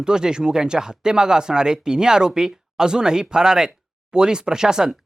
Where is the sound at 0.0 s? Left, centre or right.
Right.